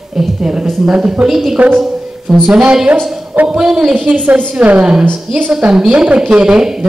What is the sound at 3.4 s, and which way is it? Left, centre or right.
Speech, right.